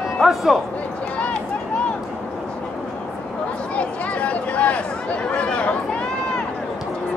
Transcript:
Hustle! Jess.